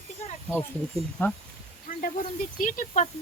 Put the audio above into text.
औषधी केली. हा. हांडा भरून देते टिप्पात.